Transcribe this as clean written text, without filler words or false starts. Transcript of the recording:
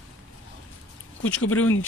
कुछ कपड़े वो नीचे।